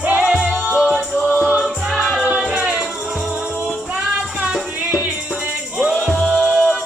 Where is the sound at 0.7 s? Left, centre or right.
Left.